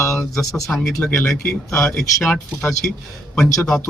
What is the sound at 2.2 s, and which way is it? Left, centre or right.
Speech, centre.